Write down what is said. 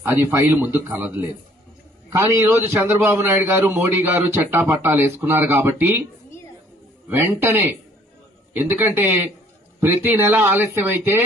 అది ఫైల్ ముందు కలదలేదు. కానీ ఈ రోజు చంద్రబాబు నాయుడు గారు, మోడీ గారు చట్టా పట్టాలు వేసుకున్నారు కాబట్టి వెంటనే, ఎందుకంటే ప్రతి నెల ఆలస్యం అయితే.